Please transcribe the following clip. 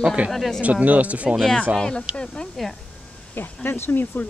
Okay, så den nederste får en anden farve. Eller fem, ikke? Ja. Ja, den som I har fulgt.